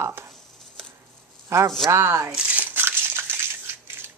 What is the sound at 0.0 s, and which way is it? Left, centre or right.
Speech, right.